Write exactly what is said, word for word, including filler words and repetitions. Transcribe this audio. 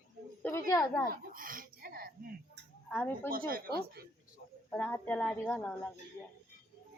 तुम्ही जेवा झालं, आम्ही पण जेवतो, पण आत्याला आधी घालावं लागेल जेवायला.